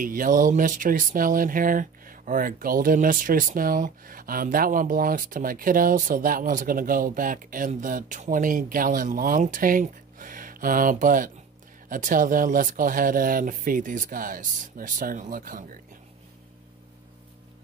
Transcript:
Yellow mystery snail in here, or a golden mystery snail. That one belongs to my kiddo, so that one's going to go back in the 20-gallon long tank. But until then, let's go ahead and feed these guys. They're starting to look hungry.